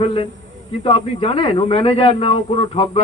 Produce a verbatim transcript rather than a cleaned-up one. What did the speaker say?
ফেললেন, কিন্তু আপনি জানেন ও ম্যানেজার না ও কোনো ঠকবাজ।